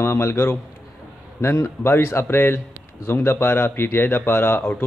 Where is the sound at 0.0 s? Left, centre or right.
Left.